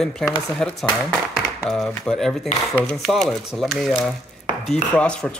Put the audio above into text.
Didn't plan this ahead of time, but everything's frozen solid. So let me defrost for